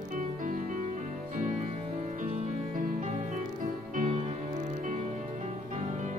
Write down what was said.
(no speech)